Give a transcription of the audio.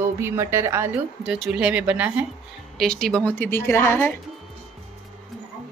गोभी मटर आलू जो चूल्हे में बना है, टेस्टी बहुत ही दिख रहा है।